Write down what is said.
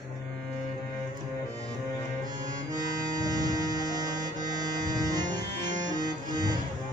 (no speech)